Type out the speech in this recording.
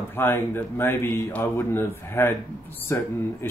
Playing that maybe I wouldn't have had certain